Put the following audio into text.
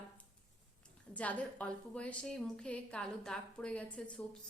যাদের অল্প বয়সেই মুখে কালো দাগ পড়ে গেছে, ছোপ।